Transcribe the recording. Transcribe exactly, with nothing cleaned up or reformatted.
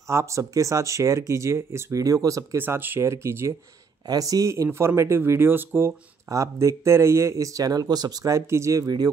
आप सबके साथ शेयर कीजिए, इस वीडियो को सबके साथ शेयर कीजिए। ऐसी इन्फॉर्मेटिव वीडियोस को आप देखते रहिए, इस चैनल को सब्सक्राइब कीजिए, वीडियो।